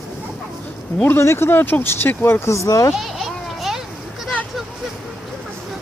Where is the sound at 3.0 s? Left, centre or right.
Centre.